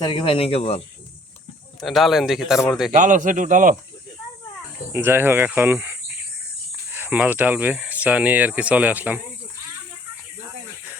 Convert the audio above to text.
বল। ডালেন দেখি, তারপর দেখি। ডালো সেটু ডালো। যাই হোক, এখন মাছ ডালবে, চা নিয়ে আর কি চলে আসলাম।